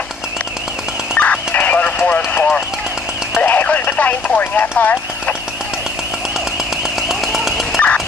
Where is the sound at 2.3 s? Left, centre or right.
Left.